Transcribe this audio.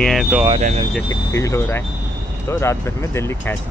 हैं तो और एनर्जेटिक फील हो रहा है। तो रात भर में दिल्ली खींच।